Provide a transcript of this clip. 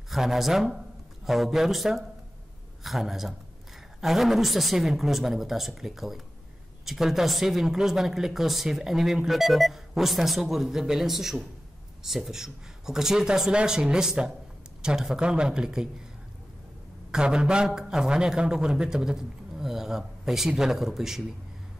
خان اعظم او بیا وروسته خان اعظم. هغه نه وروسته save and close باندې به تاسو کلیک کوئ. چې کله تاسو save and close باندې کلیک کوئ، save anyway هم کلیک کوئ، اوس تاسو وګورئ د بیلنس شو، صفر شو. خو که چیرې تاسو لاړ شئ لیست ته، chart of account باندې کلیک کړئ، کابل بانک افغاني account وګورئ، بیرته به درته هغه پیسې 2 لکه روپۍ شوي.